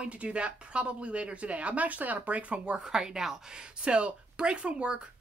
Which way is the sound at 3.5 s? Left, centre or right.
Right.